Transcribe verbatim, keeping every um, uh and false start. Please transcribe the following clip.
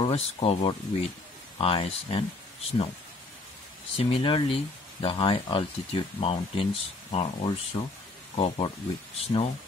Always covered with ice and snow. Similarly, the high altitude mountains are also covered with snow.